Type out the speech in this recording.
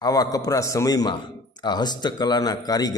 આવા કપરા સમયમાં આ હસ્તકલાના કારીગર.